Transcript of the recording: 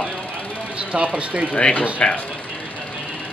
It's top of the stage. I think we're past it.